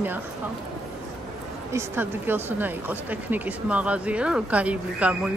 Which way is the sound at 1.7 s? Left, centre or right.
Centre.